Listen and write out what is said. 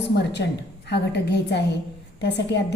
Merchant हा घटक घ्यायचा आहे. त्यासाठी.